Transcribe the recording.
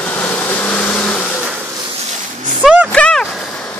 Сука!